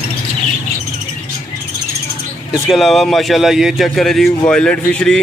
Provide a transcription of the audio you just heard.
इसके अलावा माशाल्लाह ये चेक करें जी वायलेट फिशरी।